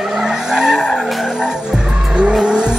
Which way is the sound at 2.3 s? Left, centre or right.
Centre.